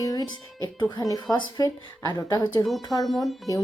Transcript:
একটুখানি ফসফেট, আর ওটা হচ্ছে রুট হরমোন।